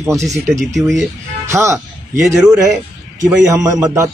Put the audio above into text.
कौन सी सीटें जीती हुई है। हाँ, ये जरूर है कि भाई हम मतदाता।